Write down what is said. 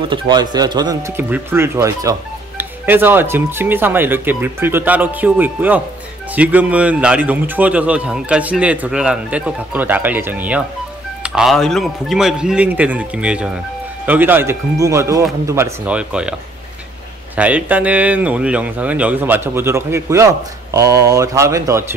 부터 좋아했어요. 저는 특히 물풀을 좋아했죠. 그래서 지금 취미삼아 이렇게 물풀도 따로 키우고 있고요. 지금은 날이 너무 추워져서 잠깐 실내에 들어놨는데 또 밖으로 나갈 예정이에요. 아, 이런 거 보기만 해도 힐링이 되는 느낌이에요, 저는. 여기다 이제 금붕어도 한두 마리씩 넣을 거예요. 자, 일단은 오늘 영상은 여기서 마쳐보도록 하겠고요. 다음엔 더